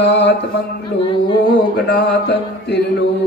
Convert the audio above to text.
आत्मं लोकनाथं Trilok.